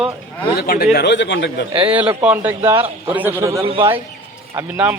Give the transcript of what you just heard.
ওই যে কন্ট্রাক্টর, ওই যে কন্ট্রাক্টর। এই হলো কন্ট্রাক্টর শফিকুল ভাই। আমি নাম।